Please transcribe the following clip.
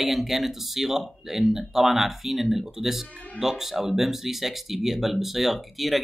ايا كانت الصيغة، لأن طبعا عارفين ان ال Autodesk Docs أو ال BIM 360 بيقبل بصيغ كتيرة.